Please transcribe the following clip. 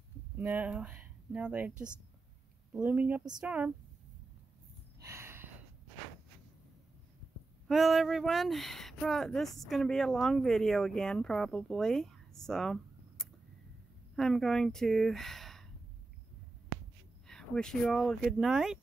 Now they're just blooming up a storm. Well, everyone, this is going to be a long video again, probably. So I'm going to wish you all a good night.